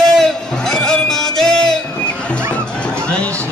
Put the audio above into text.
Har Har Mahadev. Jay.